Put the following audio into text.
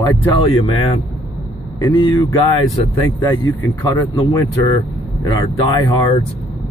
I tell you, man, any of you guys that think that you can cut it in the winter and are diehards,